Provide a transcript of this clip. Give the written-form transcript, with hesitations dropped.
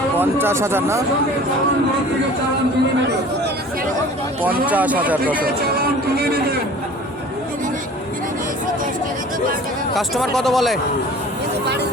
50,000 না? 50,000 দর্শক। কাস্টমার কত বলে?